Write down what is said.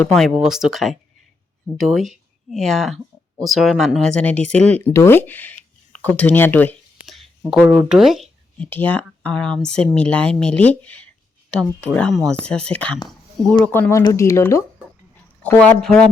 পাওঁ এইবোৰ বস্তু খাই। দৈ, এয়া ওচৰৰে মানুহ এজনে দিছিল দৈ, খুব ধুনীয়া দৈ, গৰুৰ দৈ। এতিয়া আৰামছে মিলাই মেলি একদম পূৰা মজাছে খাম। গুৰ অকণমানো দি ল'লোঁ, সোৱাদ ভৰা।